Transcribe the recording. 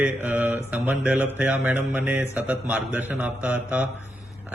સંબંધ ડેવલપ થયા. મેડમ મને સતત માર્ગદર્શન આપતા હતા.